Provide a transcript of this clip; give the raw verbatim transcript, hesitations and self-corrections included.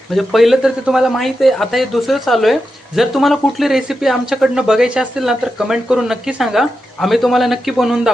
म्हणजे पहिलं तर ते तुम्हाला माहीत आहे, आता हे दुसरं चालू आहे. जर तुम्हाला कुठली रेसिपी आमच्याकडनं बघायची असेल ना, तर कमेंट करून नक्की सांगा, आम्ही तुम्हाला नक्की बनवून दाखवू.